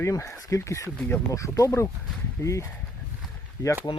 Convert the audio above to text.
Скільки сюди я вношу добрив і як воно.